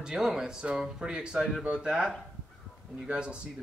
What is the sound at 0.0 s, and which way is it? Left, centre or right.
Speech, centre.